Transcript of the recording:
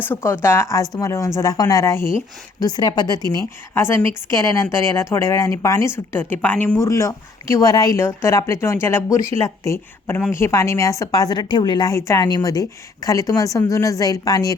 सुकवता आज तुम्हाला लोणचं दाखवणार आहे दुसऱ्या पद्धतीने. असं मिक्स केल्यानंतर याला थोड्या वेळाने पाणी सुटतं. ते पाणी मुरलं किंवा राहिलं तर आपल्या लोणच्याला बुरशी लागते. पण मग हे पाणी मी असं पाजरत ठेवलेलं आहे चाळणीमध्ये. खाली तुम्हाला समजूनच जाईल पाणी.